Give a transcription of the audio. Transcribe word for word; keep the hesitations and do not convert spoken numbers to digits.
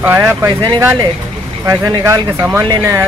आया, पैसे निकाले, पैसे निकाल के सामान लेने आया।